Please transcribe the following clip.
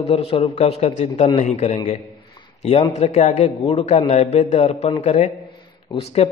उधर स्वरूप का उसका चिंतन नहीं करेंगे। यंत्र के आगे गुड़ का नैवेद्य अर्पण करें। उसके।